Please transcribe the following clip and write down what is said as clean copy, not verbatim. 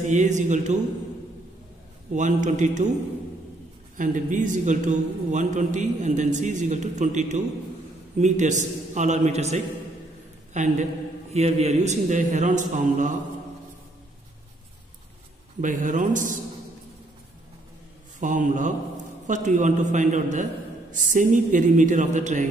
A is equal to 122 and B is equal to 120 and then C is equal to 22 meters, all are meters, right? And here we are using the Heron's formula. By Heron's formula, first we want to find out the semi-perimeter of the triangle.